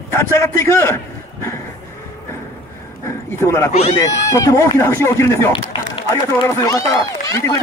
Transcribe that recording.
立ち上がっていく。いつもならこの辺でとっても大きな拍手が起きるんですよ。ありがとうございます。よかった。見てくれ。